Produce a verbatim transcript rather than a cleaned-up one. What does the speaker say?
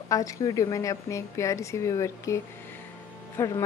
आज की वीडियो मैंने अपनी एक प्यारी सी व्यूअर के फरमा।